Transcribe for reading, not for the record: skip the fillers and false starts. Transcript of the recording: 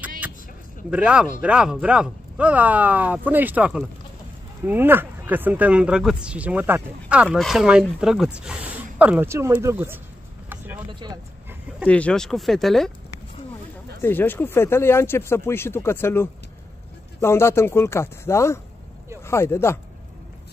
Bravo, bravo, bravo! Opa, pune și tu acolo. Na, că suntem drăguți și jumătate. Arlo, cel mai drăguț. Arlo, cel mai drăguț. Să mă audă ceilalți. Te joci cu fetele? Te joci cu fetele, ia încep să pui și tu cățelul la un dat înculcat, da? Haide, da.